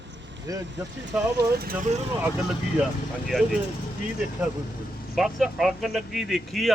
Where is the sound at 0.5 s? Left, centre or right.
Centre.